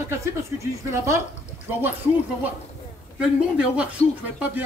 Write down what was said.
Cassé parce que tu dis je vais là-bas, je vais avoir chaud, je vais avoir plein de monde et avoir chaud, je vais être pas bien.